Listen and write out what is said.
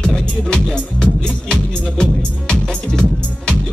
Дорогие друзья, близкие и незнакомые, хотите.